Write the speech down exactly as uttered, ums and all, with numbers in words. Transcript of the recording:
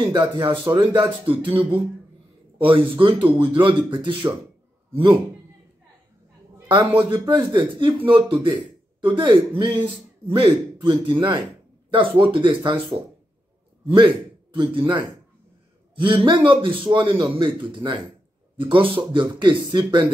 That he has surrendered to Tinubu or is going to withdraw the petition. No. I must be president, if not today. Today means May twenty-nine. That's what today stands for. May twenty-nine. He may not be sworn in on May twenty-nine because of the case still pending.